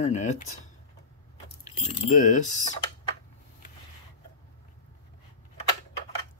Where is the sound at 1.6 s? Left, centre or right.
Centre.